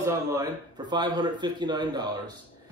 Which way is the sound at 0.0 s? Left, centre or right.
Centre.